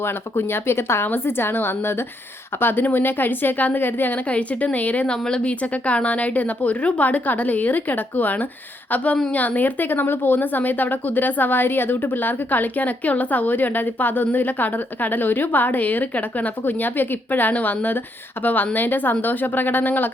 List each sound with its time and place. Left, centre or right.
0.0 s speech: left
1.0 s a woman's voice: left
2.6 s a woman's voice: left
4.3 s a woman's voice: left